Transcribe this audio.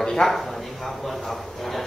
สดีครับ สวัสดีครับอ้วนครับผมจะ